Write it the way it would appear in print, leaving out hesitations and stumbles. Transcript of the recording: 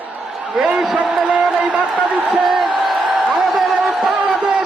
এই সম্মেলন এই বার্তা দিচ্ছে, আমাদের এই বাংলাদেশ।